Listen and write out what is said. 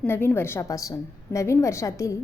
नवीन वर्षापासून. नवीन वर्षातील.